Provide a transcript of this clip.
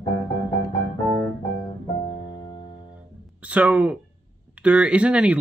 So there isn't any